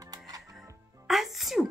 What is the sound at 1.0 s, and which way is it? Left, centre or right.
Music, centre.